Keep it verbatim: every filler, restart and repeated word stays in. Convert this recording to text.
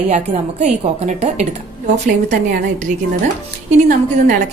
ആക്കി നമുക്ക് ഈ കോക്കനട്ട് എടുക്കാം. ലോ ഫ്ലെയിമിൽ തന്നെയാണ് ഇട്ടിരിക്കുന്നത്. ഇനി നമുക്കിതൊന്ന് ഇളക്കി.